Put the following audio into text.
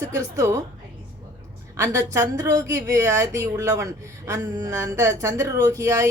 கிறிஸ்து அந்த சந்திரோகி வியாதி உள்ளவன், அந்த சந்திரரோகியாய்